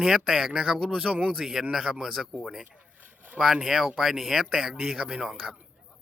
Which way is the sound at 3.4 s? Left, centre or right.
Centre.